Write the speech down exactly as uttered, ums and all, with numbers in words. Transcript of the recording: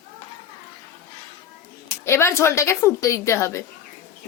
এবার ঝোলটাকে ফুটতে দিতে হবে।